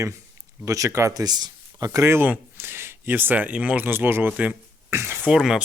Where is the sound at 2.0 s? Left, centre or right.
Right.